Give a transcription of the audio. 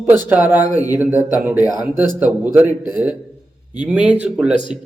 Super ஸ்டாராக இருந்த தன்னுடைய அந்தஸ்தை உதறிட்டு இமேஜுக்குள்ள.